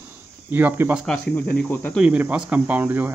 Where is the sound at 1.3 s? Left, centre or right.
Left.